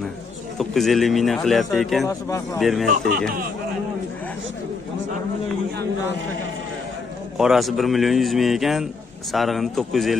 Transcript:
950 mingdan qilyapti ekan, bermayapti ekan. Qorasi 1 million 100 ming ekan, sarig'ini 950.